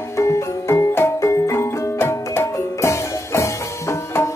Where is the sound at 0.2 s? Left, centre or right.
Left.